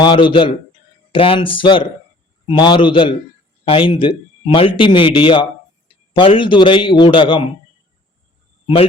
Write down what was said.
மாறுதல், டிரான்ஸ்ஃபர் மாறுதல். 5. மல்டிமீடியா பல்துறை ஊடகம்.